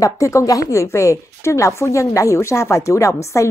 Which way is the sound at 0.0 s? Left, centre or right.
Left.